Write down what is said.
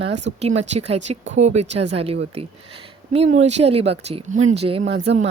सुकी मच्छी खायची खूप इच्छा झाली होती. मी मूळची अलिबागची, म्हणजे माझं.